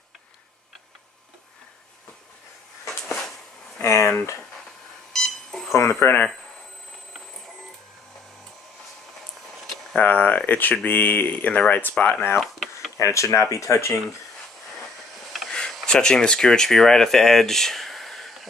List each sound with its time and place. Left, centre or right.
3.8 s speech: left
5.1 s beep: centre
5.7 s speech: left
9.9 s speech: centre
12.4 s a sound: centre
12.9 s speech: left
15.5 s speech: centre